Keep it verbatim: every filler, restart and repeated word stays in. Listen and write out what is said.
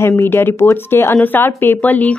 है। Media reports के अनुसार पेपर लीक।